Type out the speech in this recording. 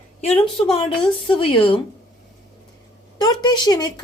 Yarım su bardağı sıvı yağım, 4-5 yemek